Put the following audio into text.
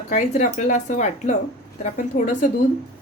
सकाळी जर आपल्याला असं वाटलं तर आपण थोडंसं दूध.